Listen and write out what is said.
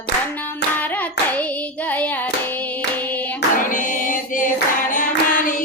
લગ્ન મારા થઈ ગયા રે. ગણેશ બેસાડ્યા મારી.